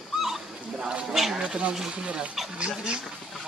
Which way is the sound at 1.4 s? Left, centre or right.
Right.